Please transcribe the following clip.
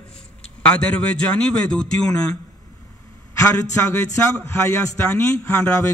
Ադրբեջանի պետութիւնը յարձակեցաւ Հայաստանի Հանրապետութեան։